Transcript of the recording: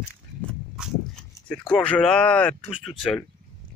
Cette courge-là, elle pousse toute seule.